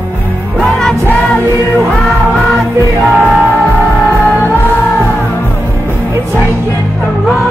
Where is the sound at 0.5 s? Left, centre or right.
Centre.